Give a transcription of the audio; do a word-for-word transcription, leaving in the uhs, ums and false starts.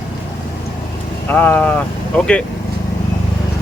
Ah, okay.